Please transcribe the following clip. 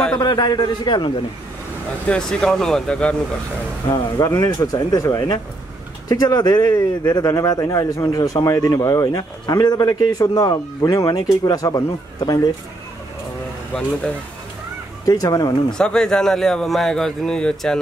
तपाईँलाई डाइरेक्टरले सिकाइहाल्नुहुन्छ नि? त्यो सिकाउनु भन्दा गर्नुपर्छ। गर्नु नै सोध्छ होइन त्यसो भए होइन। ठिक छ, ल धेरै धेरै धन्यवाद होइन, अहिलेसम्म समय दिनुभयो होइन। हामीले तपाईँलाई केही सोध्न भुल्यौँ भने केही कुरा छ भन्नु तपाईँले? भन्नु त केही छ भने भन्नु न। सबैजनाले अब माया गरिदिनु यो च्यानल।